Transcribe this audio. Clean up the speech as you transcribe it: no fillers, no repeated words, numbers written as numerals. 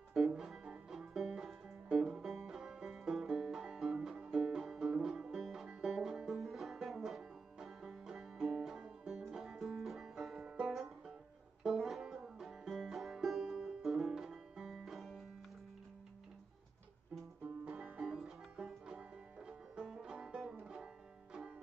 (no speech)